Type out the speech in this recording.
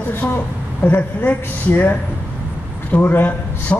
To są refleksje, które są.